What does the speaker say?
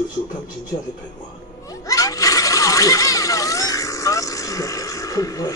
事敢真正咧骗我？这件代志可能我会。